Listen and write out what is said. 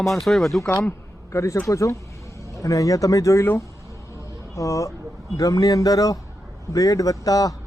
માણસોએ વધુ કામ કરી શકો છો. અને અહીંયા તમે જોઈ લો, ડ્રમની અંદર બ્લેડ વત્તા.